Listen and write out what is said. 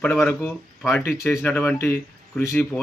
ఇప్పటి వరకు పార్టీ చేసినటువంటి కృషి.